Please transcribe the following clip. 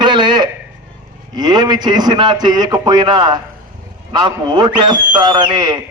ఏమి చేసినా చెయ్యకపోయినా నాకు ఓటేస్తారని.